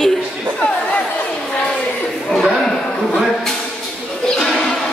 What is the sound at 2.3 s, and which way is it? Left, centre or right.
Speech, centre.